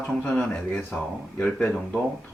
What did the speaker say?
청소년에게서 10배 정도.